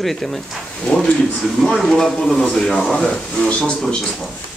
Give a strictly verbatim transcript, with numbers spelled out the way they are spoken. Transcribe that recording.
От дивіться, мною була подана заява шостого числа.